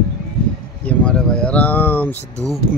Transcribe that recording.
ये हमारे भाई आराम से धूप।